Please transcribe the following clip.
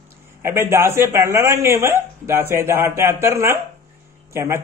හැබැයි 16 පැනලා නම් එහෙම 16 18 අතර නම් කැමැත්ත.